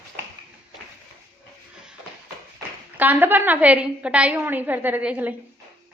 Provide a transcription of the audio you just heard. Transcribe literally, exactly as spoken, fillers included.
کندھ پر نہ پھیری، کٹائی ہونی فیر تیرے، دیکھ لے۔